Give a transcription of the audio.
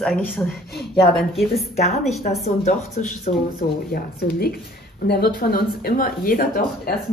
Eigentlich so, ja, dann geht es gar nicht, dass so ein Docht so liegt. Und da wird von uns immer jeder Docht erstmal.